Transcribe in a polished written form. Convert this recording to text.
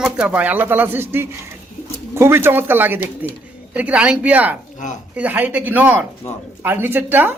চমৎকার ভাই, আল্লাহ তাআলার সৃষ্টি খুবই চমৎকার লাগে দেখতে। এটা কি রানিং পেয়ার? হ্যাঁ। এই যে হাইটা কি নর? নর। আর নিচেরটা?